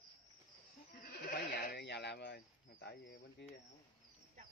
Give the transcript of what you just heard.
Không phải nhà làm rồi, tại vì bên kia.